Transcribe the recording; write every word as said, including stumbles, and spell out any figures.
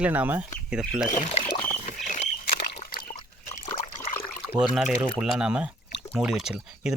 இல்லை, நாம் இதை ஃபுல்லாத்தையும் ஒரு நாள் இரவு ஃபுல்லாக நாம் மூடி வச்சிடலாம். இது.